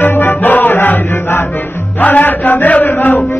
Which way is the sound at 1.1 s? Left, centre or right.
Left.